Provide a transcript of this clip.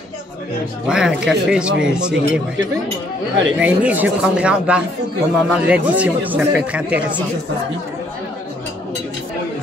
Ouais, un café, je vais essayer. Ouais. Café? Allez. Mais je prendrai en bas au moment de l'addition, ça peut être intéressant. Ça se passe bien.